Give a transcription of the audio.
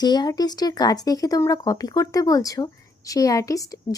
যে আর্টিস্টের কাজ দেখে তোমরা কপি করতে বলছো, সেই আর্টিস্ট।